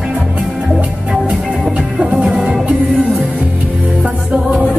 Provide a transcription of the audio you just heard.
Patrz to.